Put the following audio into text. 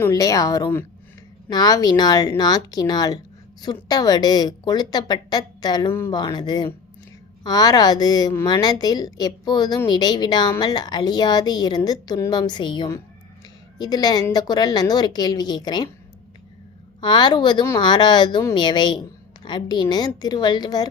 உள்ளே ஆறும். நாவினால் நாக்கினால். சுட்டவடு கொளுத்தப்பட்ட தழும்பானது. ஆறாது மனதில் எப்போதும் இடைவிடாமல் அழியாது இருந்து துன்பம் செய்யும். இதில் இந்த குறள்லேருந்து ஒரு கேள்வி கேட்குறேன். ஆறுவதும் ஆறாததும் எவை அப்படின்னு திருவள்ளுவர்.